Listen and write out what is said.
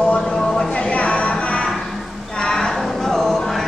โณชยามะ สาธุโนม